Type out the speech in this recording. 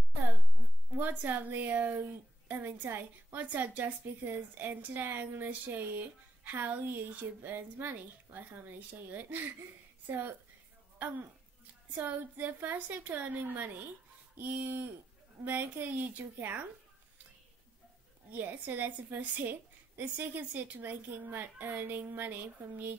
What's up, Leo? I mean, sorry. What's up, Just Because? And today I'm going to show you how YouTube earns money. Well, I can't really show you it. So the first step to earning money, you make a YouTube account. Yeah, so that's the first step. The second step to earning money from YouTube.